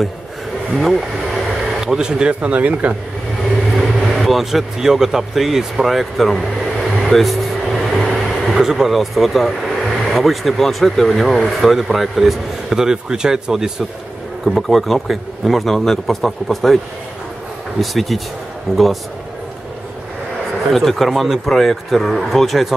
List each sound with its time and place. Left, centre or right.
0.7 s speech: centre; by 3.0 s right
3.7 s speech: centre
8.1 s vehicle: centre
8.5 s a man's voice: centre
17.7 s speech: centre
20.7 s speech: centre